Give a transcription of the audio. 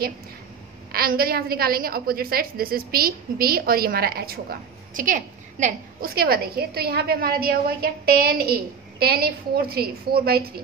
Angle यहाँ से निकालेंगे, opposite sides, this is P B और ये हमारा एच होगा, ठीक है। Then उसके बाद देखिए तो यहाँ पे हमारा दिया हुआ है क्या, tan A 4 3 4/3।